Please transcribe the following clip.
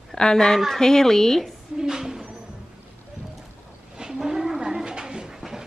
And then Kaylee.